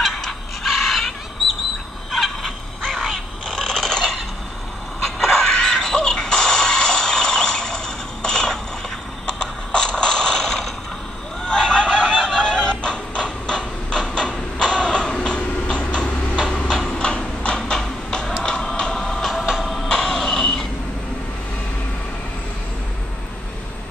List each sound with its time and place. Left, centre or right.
0.0 s fowl: centre
3.4 s mechanisms: centre
5.0 s music: centre
9.2 s a sound: centre
11.4 s fowl: centre
12.2 s music: centre
16.4 s a sound: left
18.4 s music: centre